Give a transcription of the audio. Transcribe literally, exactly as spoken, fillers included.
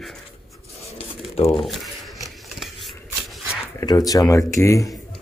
তো এটা হচ্ছে আমার কি।